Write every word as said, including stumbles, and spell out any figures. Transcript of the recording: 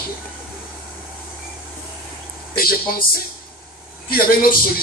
Et je pensais qu'il y avait une autre solution.